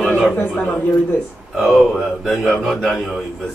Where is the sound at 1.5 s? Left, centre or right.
Centre.